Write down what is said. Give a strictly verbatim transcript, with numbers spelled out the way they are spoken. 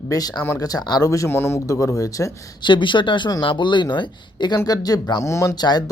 বেশ আমার কাছে আরও বেশি মনোমুগ্ধকর হয়েছে। সে বিষয়টা আসলে না বললেই নয়, এখানকার যে ভ্রাম্যমাণ চায়ের।